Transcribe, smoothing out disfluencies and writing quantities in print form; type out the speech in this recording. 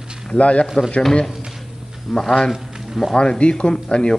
لا يقدر جميع معانديكم أن.